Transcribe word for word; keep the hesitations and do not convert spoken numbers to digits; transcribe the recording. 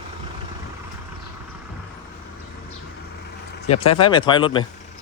เสียบสายไฟไปถอยรถไหม